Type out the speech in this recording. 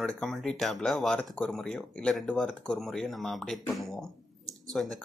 என்னோடய கம்யூனிட்டி டேப்பில் வாரத்துக்கு ஒரு முறையோ இல்லை 2 வாரத்துக்கு ஒரு முறையோ நம்ம அப்டேட் பண்ணுவோம். ஸோ இந்த